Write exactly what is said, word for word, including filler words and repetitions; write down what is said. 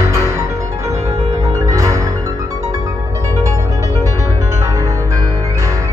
(no speech)